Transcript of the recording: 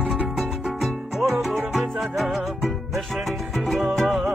ო როგორ მეწადა მე შენი ხილვა.